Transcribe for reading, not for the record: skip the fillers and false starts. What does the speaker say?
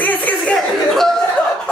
すげえすげえすげえ。